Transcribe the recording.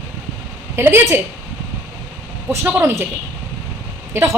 ফেলে দিয়েছে? প্রশ্ন করো নিজেকে। এটা।